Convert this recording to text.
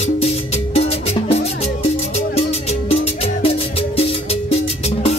(no speech)